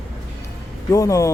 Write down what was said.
요는.